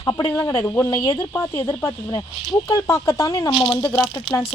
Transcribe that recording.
அப்படின்லாம் கிடையாது. ஒன்றை எதிர்பார்த்து எதிர்பார்த்து இது பண்ண, பூக்கள் பார்க்கத்தானே நம்ம வந்து கிராஃப்டட் பிளான்ட்ஸ்.